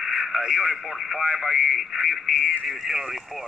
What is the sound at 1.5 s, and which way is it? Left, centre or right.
Speech, right.